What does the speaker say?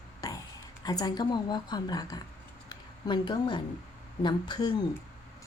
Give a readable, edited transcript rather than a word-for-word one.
แต่อาจารย์ก็มองว่าความรักอะ่ะ มันก็เหมือนน้ำผึ้ง